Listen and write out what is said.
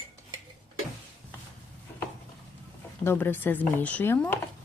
Добре все змішуємо.